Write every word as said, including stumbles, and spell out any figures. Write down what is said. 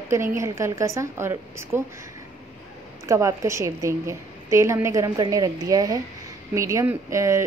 करेंगे हल्का हल्का सा और इसको कबाब का शेप देंगे। तेल हमने गरम करने रख दिया है, मीडियम।